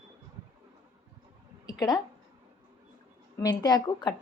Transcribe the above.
ఇక్కడ మెంతాకు కట్ట.